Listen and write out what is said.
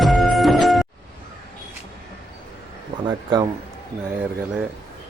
வணக்கம் நேயர்களே.